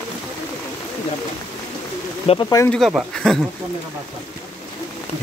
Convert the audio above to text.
Dapat payung juga, Pak?